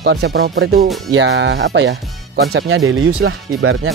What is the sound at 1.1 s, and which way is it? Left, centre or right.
Speech, right.